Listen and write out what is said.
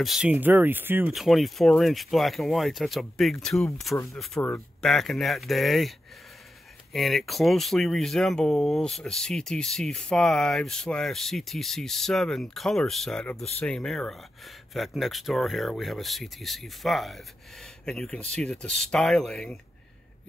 I've seen very few 24-inch black and whites. That's a big tube for back in that day. And it closely resembles a CTC5 slash CTC7 color set of the same era. In fact, next door here we have a CTC5. And you can see that the styling